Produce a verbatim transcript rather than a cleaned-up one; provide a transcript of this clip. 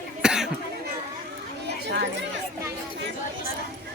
छान आहे.